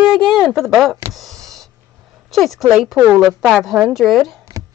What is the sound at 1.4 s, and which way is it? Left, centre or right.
Snort, centre.